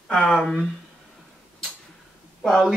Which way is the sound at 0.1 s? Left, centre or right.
Centre.